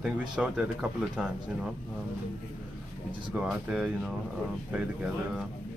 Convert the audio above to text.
I think we showed that a couple of times. We just go out there, play together.